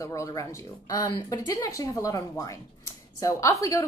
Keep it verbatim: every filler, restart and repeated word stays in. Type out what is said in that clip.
The world around you. Um, but it didn't actually have a lot on wine. So off we go to